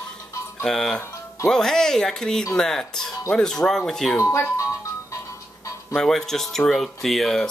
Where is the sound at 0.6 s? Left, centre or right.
Centre.